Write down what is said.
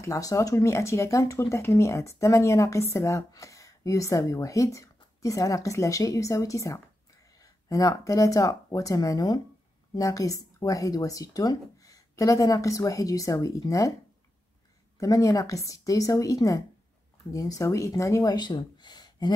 العشرات والمئات إذا كانت تكون تحت المئات. 8 ناقص 7 يساوي 1، 9 ناقص لا شيء يساوي 9. هنا 83 ناقص 61، 3 ناقص 1 يساوي 2، 8 ناقص 6 يساوي 2، يعني يساوي 22. هنا.